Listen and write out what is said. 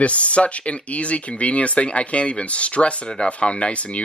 This is such an easy convenience thing. I can't even stress it enough how nice and